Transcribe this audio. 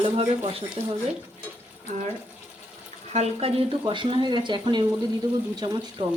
ভালোভাবে কষাতে হবে। আর হালকা যেহেতু কষানো হয়ে গেছে, এখন এর মধ্যে দিয়ে দেবো 2 চামচ টক।